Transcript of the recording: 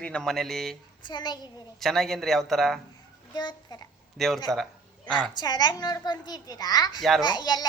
ನಮ್ಮ ಮನೇಲಿ? ಚೆನ್ನಾಗಿದ್ದೀರಿ. ಚೆನ್ನಾಗಿ ಅಂದ್ರೆ ಯಾವ ಥರ? ದೇವ್ರ ಥರ. ದೇವ್ರ ಥರ. ಹಾಂ. ಚೆನ್ನಾಗಿ ನೋಡ್ಕೊಂತಿದ್ದೀರಾ. ಯಾರು? ಎಲ್ಲ.